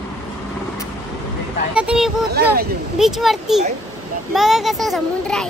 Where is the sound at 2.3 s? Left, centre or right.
Right.